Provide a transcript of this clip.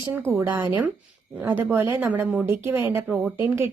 കൂടാനും അതുപോലെ നമ്മുടെ മുടിക്ക് വേണ്ട പ്രോട്ടീൻ.